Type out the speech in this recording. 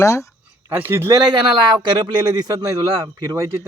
अरे शिजलेलं आहे त्यांना, करपलेलं दिसत नाही तुला? फिरवायची.